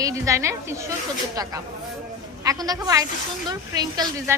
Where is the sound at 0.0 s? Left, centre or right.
Centre.